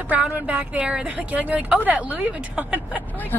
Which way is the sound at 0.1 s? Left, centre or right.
Centre.